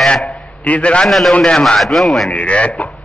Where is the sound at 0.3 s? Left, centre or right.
Left.